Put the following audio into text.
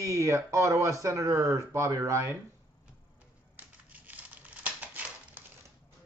Ottawa Senators, Bobby Ryan.